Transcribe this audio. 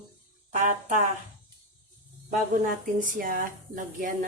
pata bago natin siya lagyan.